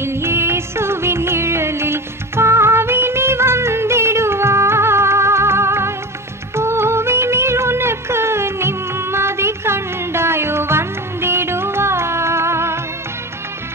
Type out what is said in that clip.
இயேசுவின் நிழலில் பாவினி வந்திடுவாய். பூவினில் உனக்கு நிம்மதி கண்டாயோ வந்திடுவாய்.